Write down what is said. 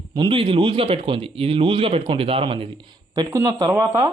ముందు ఇది లూజ్గా పెట్టుకోండి, ఇది లూజ్గా పెట్టుకోండి దారం అనేది. పెట్టుకున్న తర్వాత.